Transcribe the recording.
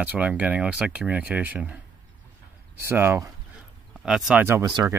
That's what I'm getting. It looks like communication. So that side's open circuit.